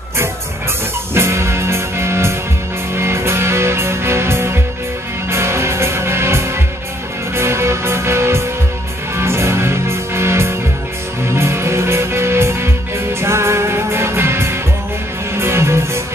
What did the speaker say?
Time's not sleeping and time won't pass.